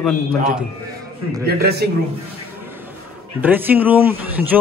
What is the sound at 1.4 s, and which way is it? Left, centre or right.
Speech, right.